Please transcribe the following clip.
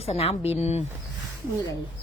สนามบิน มื้อใด